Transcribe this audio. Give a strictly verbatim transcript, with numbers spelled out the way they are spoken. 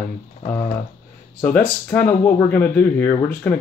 Uh, so that's kind of what we're gonna do here. We're just gonna